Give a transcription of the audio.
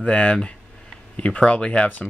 Then you probably have some